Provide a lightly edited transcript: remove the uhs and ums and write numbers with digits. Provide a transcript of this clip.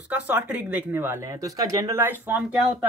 उसका short trick देखने वाले हैं। तो इसका जनरलाइज फॉर्म क्या होता